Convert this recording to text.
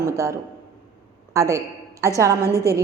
అమ్ముతారు. అదే అది చాలామంది తెలియదు.